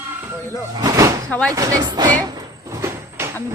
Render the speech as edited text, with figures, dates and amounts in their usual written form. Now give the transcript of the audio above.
সবাই চলে এসছে। আমি।